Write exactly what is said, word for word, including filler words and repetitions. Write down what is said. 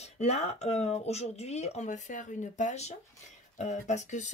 Là, euh, aujourd'hui, on va faire une page euh, parce que